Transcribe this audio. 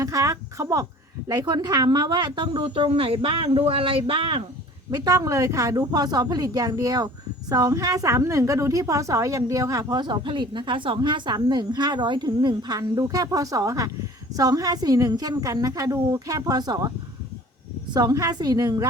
นะคะเขาบอกหลายคนถามมาว่าต้องดูตรงไหนบ้างดูอะไรบ้าง ไม่ต้องเลยค่ะ ดูพศผลิตอย่างเดียว 2531 ก็ดูที่พศอย่างเดียวค่ะพศผลิตนะคะ 2531 500ถึง1,000 ดูแค่พศค่ะ 2541 เช่นกันนะคะ ดูแค่พศ 2541